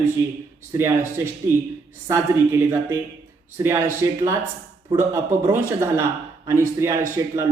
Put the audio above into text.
दिवशी श्रीयाळ षष्ठी साजरी केली जाते. श्रीयाळ शेटलाच पुढं अपभ्रंश झाला आणि श्रीयाळ शेटला.